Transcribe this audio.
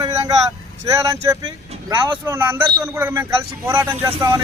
విధంగా చేయాలని చెప్పి గ్రామస్తులు ఉన్న అందరితో కూడా మేము కలిసి పోరాటం చేస్తామని.